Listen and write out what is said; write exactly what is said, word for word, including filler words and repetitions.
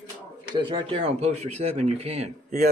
It says right there on poster seven you can. You guys.